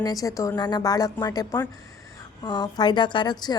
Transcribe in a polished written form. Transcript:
છે, તો નાના બાળક માટે પણ ફાયદાકારક છે.